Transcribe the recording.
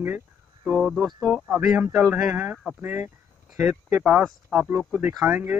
तो दोस्तों अभी हम चल रहे हैं अपने खेत के पास, आप लोग को दिखाएंगे।